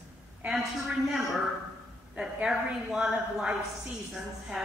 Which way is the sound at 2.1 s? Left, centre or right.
Centre.